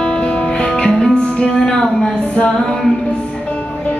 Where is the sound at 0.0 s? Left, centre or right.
Centre.